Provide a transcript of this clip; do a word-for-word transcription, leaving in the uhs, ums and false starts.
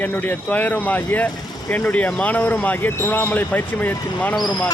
என்னுடைய துயரமாகிய என்னுடைய மாணவருமாகிய திருவண்ணாமலை பயிற்சி மையத்தின் மாணவருமாகிய.